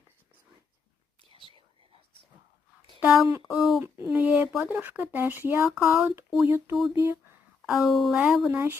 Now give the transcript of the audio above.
Я ж його не називала. Там у моєї подружки теж є аккаунт у Ютубі, але вона ще.